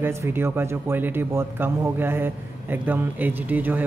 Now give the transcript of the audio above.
Guys video का जो quality बहुत कम हो गया है, एकदम HD जो है।